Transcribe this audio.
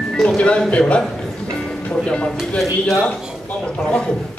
Solo queda empeorar, porque a partir de aquí ya vamos para abajo.